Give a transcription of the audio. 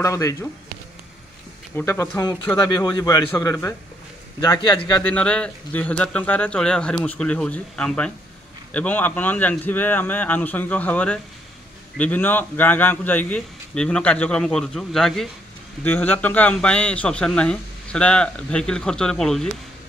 ଗୁଡ଼ାକ ଦେଇଛୁ। ଗୋଟେ ପ୍ରଥମ ମୁଖ୍ୟ ଦାବି ହେଉଛି 4200 ଗ୍ରେଡ଼୍ ପେ, ଯାହାକି ଆଜିକା ଦିନରେ 2000 ଟଙ୍କାରେ ଚଳିବା ଭାରି ମୁସ୍କିଲ ହେଉଛି ଆମ ପାଇଁ। ଏବଂ ଆପଣମାନେ ଜାଣିଥିବେ, ଆମେ ଆନୁଷଙ୍ଗିକ ଭାବରେ ବିଭିନ୍ନ ଗାଁ ଗାଁକୁ ଯାଇକି ବିଭିନ୍ନ କାର୍ଯ୍ୟକ୍ରମ କରୁଛୁ, ଯାହାକି 2000 ଟଙ୍କା ଆମ ପାଇଁ ସଫିସିଏଣ୍ଟ ନାହିଁ, ସେଇଟା ଭେହିକିଲ୍ ଖର୍ଚ୍ଚରେ ପଳାଉଛି।